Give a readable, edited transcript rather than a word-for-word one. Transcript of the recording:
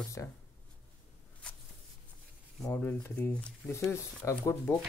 Module 3. This is a good book.